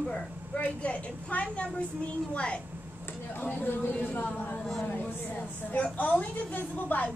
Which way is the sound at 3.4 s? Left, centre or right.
Left.